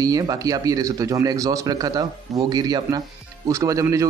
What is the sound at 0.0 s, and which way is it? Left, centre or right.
A man's voice, right.